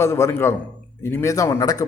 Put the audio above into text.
வருங்காலம், இனிமே தான் அவன் நடக்க.